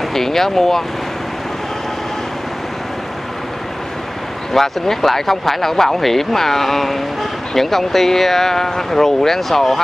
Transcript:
Anh chị nhớ mua. Và xin nhắc lại, không phải là bảo hiểm mà những công ty Prudential.